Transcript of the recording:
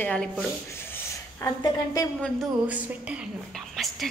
చేయాలి ఇప్పుడు. అంతకంటే ముందు స్వెటర్ అనమాట, మస్ట్.